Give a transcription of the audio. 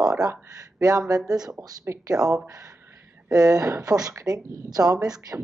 Vara. Vi använder oss mycket av forskning, samisk.